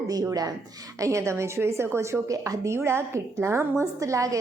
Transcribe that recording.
દીવડા. અહીંયા તમે જોઈ શકો છો કે આ દીવડા કેટલા મસ્ત લાગે.